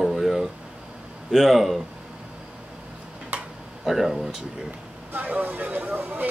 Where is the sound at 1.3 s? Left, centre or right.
Centre.